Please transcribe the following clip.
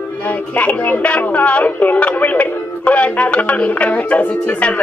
Thy kingdom come, will be done on earth as it is in